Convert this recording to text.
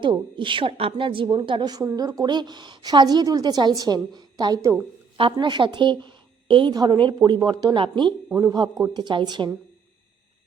তো ঈশ্বর আপনার জীবনকে আরও সুন্দর করে সাজিয়ে তুলতে চাইছেন, তাই তো আপনার সাথে এই ধরনের পরিবর্তন আপনি অনুভব করতে চাইছেন।